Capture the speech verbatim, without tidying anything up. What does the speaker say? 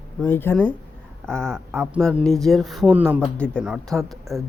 এবং এইখানে আপনার নিজের ফোন নাম্বার দিবেন, অর্থাৎ।